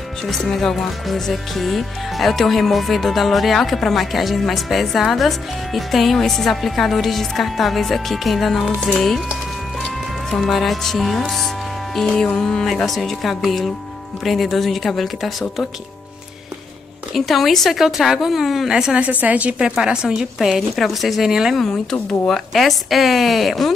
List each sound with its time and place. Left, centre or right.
0.3 s speech: centre
10.3 s speech: centre
12.3 s speech: centre
12.7 s speech: centre
17.1 s speech: centre
19.1 s a woman's voice: right
19.8 s a woman's voice: centre
20.7 s speech: centre
21.3 s a woman's voice: centre
22.5 s speech: centre